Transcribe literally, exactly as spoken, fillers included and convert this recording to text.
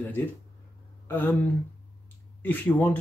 I did. Um, if you want.